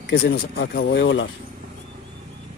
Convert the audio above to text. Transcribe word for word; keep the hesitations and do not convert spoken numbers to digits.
Que se nos acabó de volar.